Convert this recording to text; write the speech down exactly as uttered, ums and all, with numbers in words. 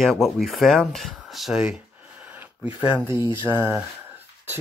Out what we found. So we found these uh,